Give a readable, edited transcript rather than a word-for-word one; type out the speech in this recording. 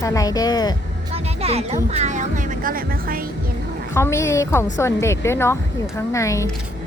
สไลเดอร์ ตอนนี้แดดเริ่มมาแล้วไงมันก็เลยไม่ค่อยเย็นเท่าไหร่ เขามีของส่วนเด็กด้วยเนาะอยู่ข้างใน